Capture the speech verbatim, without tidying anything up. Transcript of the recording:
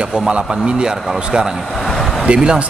koma delapan miliar kalau sekarang ya. Dia bilang.